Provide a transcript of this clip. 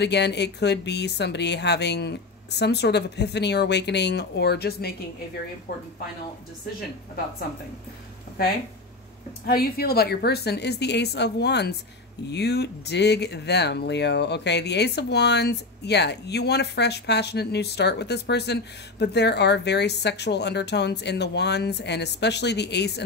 Again, it could be somebody having some sort of epiphany or awakening, or just making a very important final decision about something. Okay? How you feel about your person is the Ace of Wands. You dig them, Leo. Okay, the Ace of Wands, yeah, you want a fresh, passionate new start with this person, but there are very sexual undertones in the Wands, and especially the Ace and